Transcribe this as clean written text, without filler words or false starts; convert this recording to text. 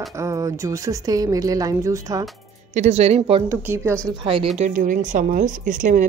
Juices थे, मेरे लिए लाइम जूस था। It is very important to keep yourself hydrated during summers, इसलिए मैंने।